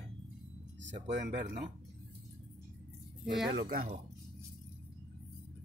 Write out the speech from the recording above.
Se pueden ver, ¿no? Pueden ver los gajos.